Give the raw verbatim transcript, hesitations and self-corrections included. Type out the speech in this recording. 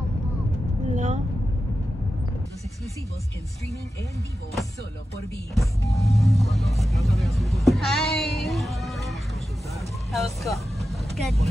No. Los exclusivos en streaming en vivo solo por ViX. Hi. How's school? Good.